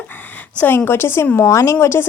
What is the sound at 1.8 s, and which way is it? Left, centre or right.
Speech, left.